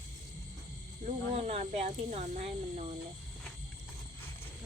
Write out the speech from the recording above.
ลูกง่วงนอนไปเอาที่นอนมาให้มันนอนเลย